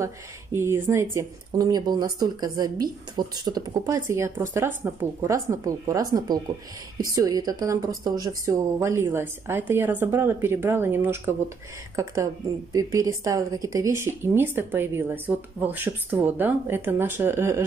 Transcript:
И знаете, он у меня был настолько забит, вот что-то покупается, я просто раз на полку, раз на полку, раз на полку, и все, и это там просто уже все валилось. А это я разобрала, перебрала, немножко вот как-то переставила какие-то вещи, и место появилось, вот волшебство, да, это наша